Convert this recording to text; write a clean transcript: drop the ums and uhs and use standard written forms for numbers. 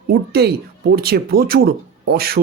উঠতেই পড়ছে প্রচুর।